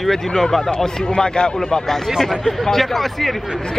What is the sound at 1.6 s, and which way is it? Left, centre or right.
Speech, centre.